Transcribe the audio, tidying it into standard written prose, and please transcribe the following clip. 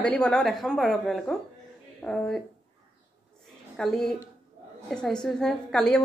আবেলি বনাওঁ, দেখাম বাৰু আপোনালোকক। কালি চাইছোঁ, কালিয়ে।